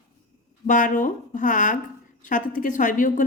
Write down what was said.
12 ভাগ 7 থেকে 6 বিয়োগ করলে।